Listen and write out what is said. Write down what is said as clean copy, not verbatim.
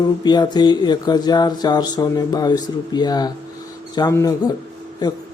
રૂપિયાથી 1422 રૂપિયા. જામનગર.